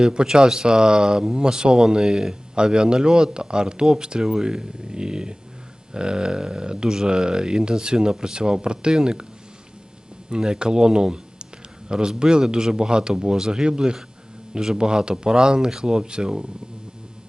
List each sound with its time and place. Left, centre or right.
0.1 s speech: right
10.2 s speech: centre